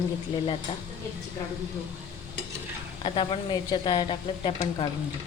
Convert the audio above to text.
घेतलेलं. आता मिरची काढून घेऊ. आता आपण मिरच्या तयार टाकल्या, त्या पण काढून घेऊ.